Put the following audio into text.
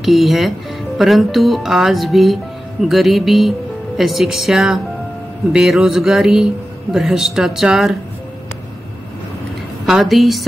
की है, परंतु आज भी गरीबी, अशिक्षा, बेरोजगारी, भ्रष्टाचार आदि।